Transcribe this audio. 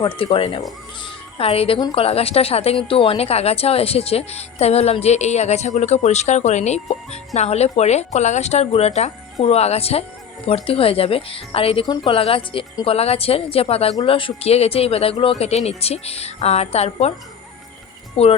ভর্তি করে নেব। আর এই দেখুন কলা গাছটার সাথে কিন্তু অনেক আগাছাও এসেছে, তাই ভাবলাম যে এই আগাছাগুলোকে পরিষ্কার করে নেই, না হলে পরে কলা গাছটার গোড়াটা পুরো আগাছায় ভর্তি হয়ে যাবে। আর এই দেখুন কলা গাছের যে পাতাগুলো শুকিয়ে গেছে, এই পাতাগুলো কেটে নিচ্ছি। আর তারপর পুরো।